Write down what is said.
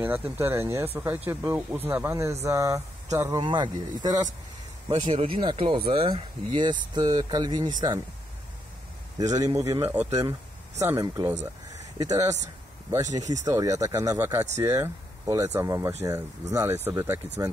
Na tym terenie, słuchajcie, był uznawany za czarną magię. I teraz właśnie rodzina Klose jest kalwinistami. Jeżeli mówimy o tym samym Klose. I teraz właśnie historia taka na wakacje. Polecam wam właśnie znaleźć sobie taki cmentarz.